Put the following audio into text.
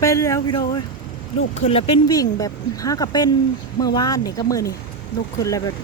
เป็นแล้วพี่น้องเอ้ย ลุกขึ้นแล้วเป็นวิ่งแบบหากะเป็นมื้อวานนี่กับมื้อนี้ ลุกขึ้นแล้วแบบ